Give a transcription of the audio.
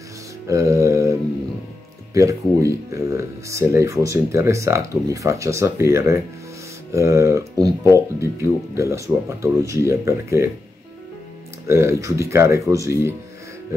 Per cui se lei fosse interessato mi faccia sapere un po' di più della sua patologia, perché giudicare così